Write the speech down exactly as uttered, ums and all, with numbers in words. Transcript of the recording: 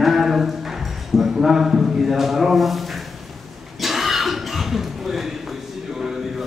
Qualcun altro chiede la parola? Come detto, il sindaco voleva dire.